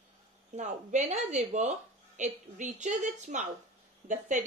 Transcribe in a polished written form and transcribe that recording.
Now, when a river, it reaches its mouth, the